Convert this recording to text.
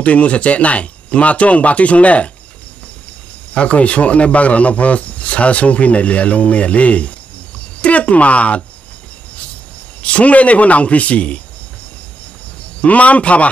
Tuimung se che nai. Tma choung bachoi song le. Akoi sung nai bagra no pho sa sungphi nai le alung nai ya le. Tre tma sung le nai pho nang phi si. Mma mpha ba.